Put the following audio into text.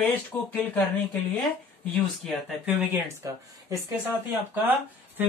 Paste को किल करने के लिए यूज किया जाता है फ्यूमिगेंट्स का। इसके साथ ही आपका।